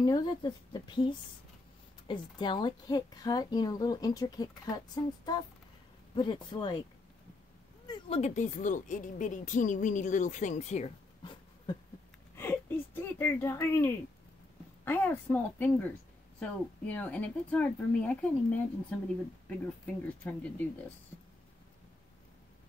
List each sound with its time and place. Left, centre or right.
0.0 s speech: centre
7.9 s speech: left
12.4 s a sound: centre
14.9 s speech: centre
20.2 s speech: centre